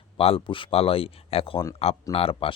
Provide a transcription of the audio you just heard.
পাল পুষ্পালয় এখন আপনার পাশে।